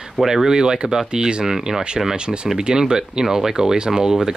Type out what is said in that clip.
What I really like about these, and you know, I should have mentioned this in the beginning, but you know, like always, I'm all over the